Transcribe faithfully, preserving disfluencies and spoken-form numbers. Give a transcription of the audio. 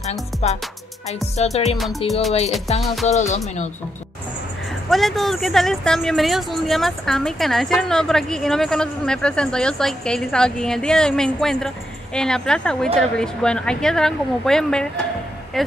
And Spa, Suttery, Montego Bay están a solo dos minutos. Hola a todos, ¿qué tal están? Bienvenidos un día más a mi canal. Si eres nuevo por aquí y no me conoces, me presento. Yo soy Kaylee Saoki. En el día de hoy me encuentro en la Plaza Winter Bridge. Bueno, aquí atrás, como pueden ver, es